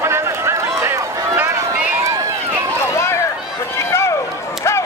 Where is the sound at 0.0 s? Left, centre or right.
Right.